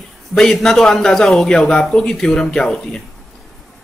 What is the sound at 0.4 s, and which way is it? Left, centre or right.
A man's voice, centre.